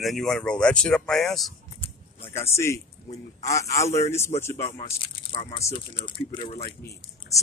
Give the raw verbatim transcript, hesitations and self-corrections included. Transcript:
And then you want to roll that shit up my ass? Like I say, when I, I learned this much about my about myself and the people that were like me.